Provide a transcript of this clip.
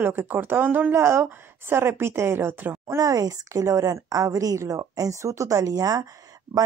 Lo que cortaron de un lado se repite del otro. Una vez que logran abrirlo en su totalidad, van